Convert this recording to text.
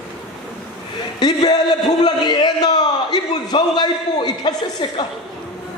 I be leh phung lak i en a, i but zo ngai pua, i thase sek a.